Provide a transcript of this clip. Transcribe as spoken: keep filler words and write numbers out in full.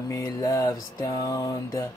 Me love stoned.